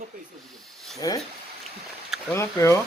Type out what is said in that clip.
배 있어 지금. 예? 6배요?